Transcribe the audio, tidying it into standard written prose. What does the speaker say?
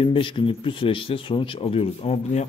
25 günlük bir süreçte sonuç alıyoruz. Ama bunu